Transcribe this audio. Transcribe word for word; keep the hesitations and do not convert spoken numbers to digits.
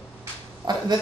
Ora,